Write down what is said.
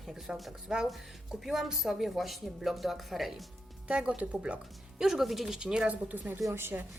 Jak zwał, tak zwał. Kupiłam sobie właśnie blok do akwareli. Tego typu blok. Już go widzieliście nieraz, bo tu znajdują się